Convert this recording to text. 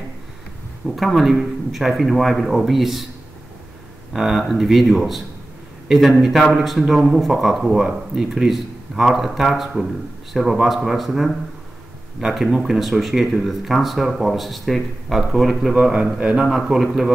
و commonly شايفين هواي بال obese individuals. إذا metabolic syndrome مو فقط هو increase heart attacks وال cerebrovascular accident، لكن ممكن associated with cancer, polycystic, alcoholic liver and non-alcoholic liver.